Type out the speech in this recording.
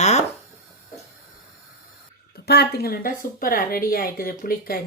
பார்த்தீங்கன்னா சூப்பராக ரெடி ஆயிட்டுது புளிக்கஞ்சி.